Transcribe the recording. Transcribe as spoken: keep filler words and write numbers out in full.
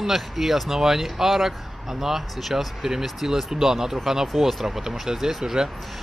И оснований арок она сейчас переместилась туда, на Труханов остров, потому что здесь уже